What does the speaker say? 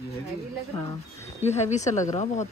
हाँ ये हैवी सा लग रहा बहुत।